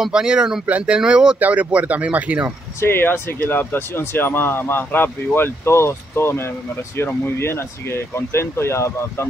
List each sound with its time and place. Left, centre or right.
0.0 s speech: centre
2.8 s speech: left